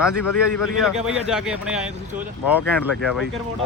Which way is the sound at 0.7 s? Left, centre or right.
Centre.